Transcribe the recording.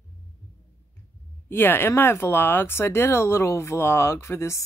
Yeah, in my vlog, so I did a little vlog for this